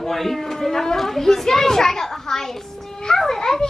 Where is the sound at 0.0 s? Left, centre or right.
Centre.